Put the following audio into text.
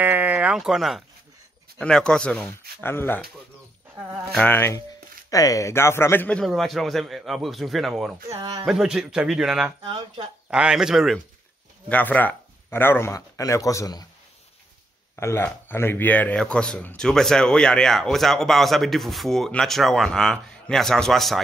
Ankɔ na ɛna ɛkɔ so no. Allah. Ae. Gafra, mɛtumi awuram akyerɛ wɔn sɛ abosomfie na mewɔ no. Mɛtumi atwa video nana. Ae, mɛtumi awuram. Gafra, Adaworoma, ɛna ɛkɔ so no. Allah, ana biribiara ɛkɔ so. Nti wopɛ sɛ woyare a, wosa woba wosa bɛdi fufuo natural one ah, ne asan so asa.